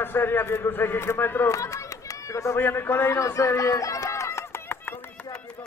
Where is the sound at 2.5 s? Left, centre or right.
Left.